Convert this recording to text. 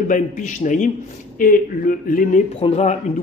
Baem Pishnaim, et l'aîné prendra une